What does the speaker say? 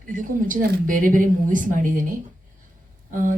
ಇದಕ್ಕೂ ಮುಂಚೆ ನಾನು ಬೇರೆ ಬೇರೆ ಮೂವೀಸ್ ಮಾಡಿದ್ದೀನಿ.